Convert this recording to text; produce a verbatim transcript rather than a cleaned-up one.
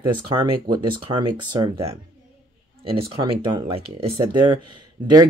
This karmic, what this karmic served them. And this karmic don't like it. Except they're, they're